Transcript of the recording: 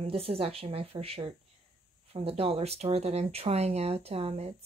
This is actually my first shirt from the dollar store that I'm trying out.